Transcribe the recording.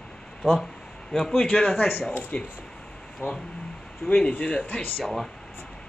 哦，你不会觉得太小，OK，哦，除非你觉得太小啊。